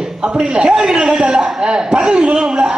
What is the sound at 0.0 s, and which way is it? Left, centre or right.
A woman's voice, right.